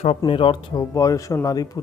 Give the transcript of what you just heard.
স্বপ্নের অর্থ বয়স ও নারী।